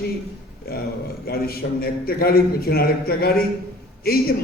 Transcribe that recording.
গাড়ির সামনে একটা গাড়ি, পেছনে আরেকটা গাড়ি, এই যে।